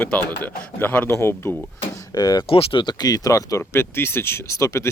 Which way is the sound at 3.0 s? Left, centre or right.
Left.